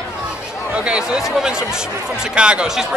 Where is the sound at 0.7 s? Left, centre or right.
Centre.